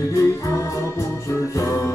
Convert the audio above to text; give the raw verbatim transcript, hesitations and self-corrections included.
的，他不是真。